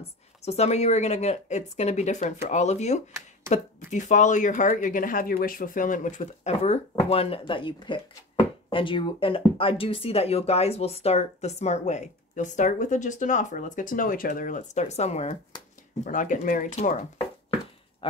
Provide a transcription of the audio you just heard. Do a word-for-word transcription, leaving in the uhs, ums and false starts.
So some of you are gonna get, it's gonna be different for all of you. But if you follow your heart, you're gonna have your wish fulfillment, which whichever one that you pick. And you, and I do see that you guys will start the smart way. You'll start with a, just an offer. Let's get to know each other. Let's start somewhere. We're not getting married tomorrow. All